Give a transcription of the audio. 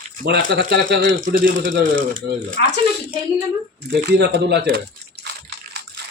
মানে একটা থাকতে আরেকটা ছুটে দিয়ে বসে আছে নাকি? খেয়ে নিলে না? দেখি না কতগুলো আছে।